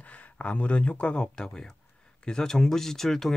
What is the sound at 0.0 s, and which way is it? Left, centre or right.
A man's voice, left.